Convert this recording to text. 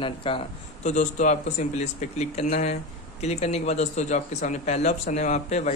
का। तो दोस्तों आपको सिंपली इस पर क्लिक करना है। क्लिक करने के बाद दोस्तों जो आपके सामने पहला ऑप्शन है वहाँ पे।